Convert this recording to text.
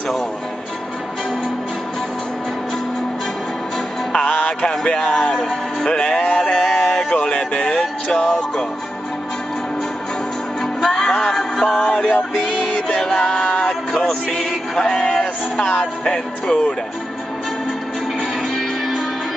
A cambiare le regole del gioco, ma voglio viverla così questa avventura.